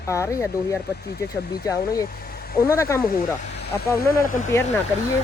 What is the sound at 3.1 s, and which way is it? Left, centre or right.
Speech, left.